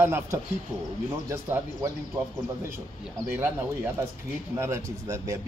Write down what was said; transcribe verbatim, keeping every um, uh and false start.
After people, you know, just having, wanting to have conversation, Yeah. and they run away. Others create narratives that they're.